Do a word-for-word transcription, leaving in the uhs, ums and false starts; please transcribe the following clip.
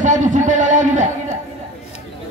ಸಾಧಿಸಿಕೊಳ್ಳಲಾಗಿದೆ.